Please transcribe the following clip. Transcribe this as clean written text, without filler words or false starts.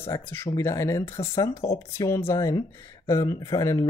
Aktie schon wieder eine interessante Option sein für einen